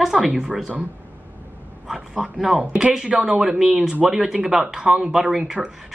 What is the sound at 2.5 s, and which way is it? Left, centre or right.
Speech, centre.